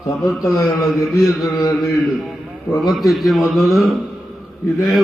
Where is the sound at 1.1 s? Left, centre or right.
Left.